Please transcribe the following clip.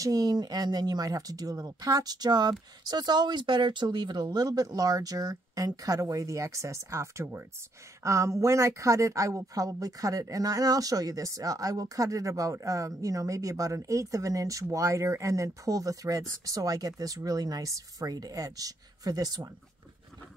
And then you might have to do a little patch job. So it's always better to leave it a little bit larger and cut away the excess afterwards. When I cut it, I will probably cut it, and I'll show you this. I will cut it about, you know, maybe about an eighth of an inch wider and then pull the threads so I get this really nice frayed edge for this one.